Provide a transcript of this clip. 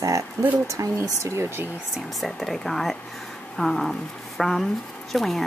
That little tiny Studio G stamp set that I got from Joann.